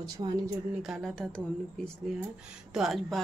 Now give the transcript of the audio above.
छुआनी जो निकाला था तो हमने पीस लिया है। तो आज।